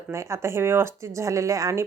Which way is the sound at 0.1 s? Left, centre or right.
Right.